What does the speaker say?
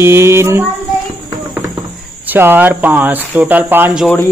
3, 4, 5, total 5 जोड़ी।